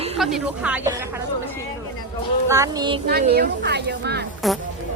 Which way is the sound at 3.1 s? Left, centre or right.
Right.